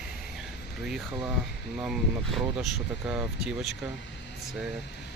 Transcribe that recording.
Приїхала нам на продаж така автівочка. Це